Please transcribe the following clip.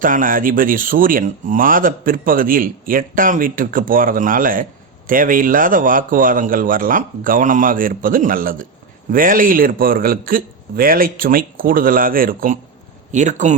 ஸ்தான அதிபதி சூரியன் மாத பிற்பகுதியில் 8ஆம் வீட்டிற்கு போகிறதுனால தேவையில்லாத வாக்குவாதங்கள் வரலாம். கவனமாக இருப்பது நல்லது. வேலையில் இருப்பவர்களுக்கு வேலை சுமை கூடுதலாக இருக்கும். இருக்கும்.